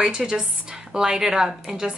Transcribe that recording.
To just light it up and just